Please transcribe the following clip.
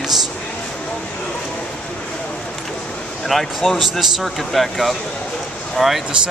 And I close this circuit back up, all right, the